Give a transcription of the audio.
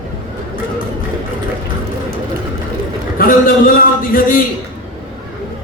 கடந்த 1ஆம் திகதி.